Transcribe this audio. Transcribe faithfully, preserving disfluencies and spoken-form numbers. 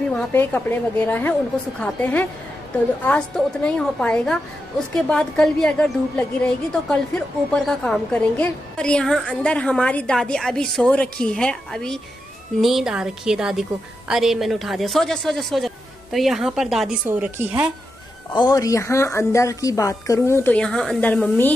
वहाँ पे कपड़े वगैरह हैं उनको सुखाते हैं। तो आज तो उतना ही हो पाएगा, उसके बाद कल भी अगर धूप लगी रहेगी तो कल फिर ऊपर का काम करेंगे। और यहाँ अंदर हमारी दादी अभी सो रखी है, अभी नींद आ रखी है दादी को। अरे मैंने उठा दिया, सो जा सो जा सो जा। तो यहाँ पर दादी सो रखी है। और यहाँ अंदर की बात करूँ तो यहाँ अंदर मम्मी।